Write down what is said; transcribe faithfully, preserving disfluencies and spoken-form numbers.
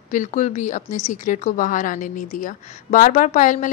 बिल्कुल भी अपने सीक्रेट को बाहर आने नहीं दिया। बार बार पायल।